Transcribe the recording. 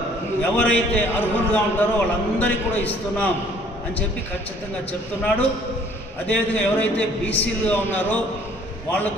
ఎవరైతే అర్హులుగా ఉంటారో వాళ్ళందరికీ కూడా ఇస్తున్నాం అని చెప్పి ఖచ్చితంగా చెప్తున్నాడు. అదేవిధంగా ఎవరైతే బీసీలుగా ఉన్నారో వాళ్ళకు.